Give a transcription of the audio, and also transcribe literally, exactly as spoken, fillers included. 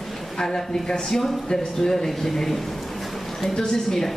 A la aplicación del estudio de la ingeniería. Entonces, mira,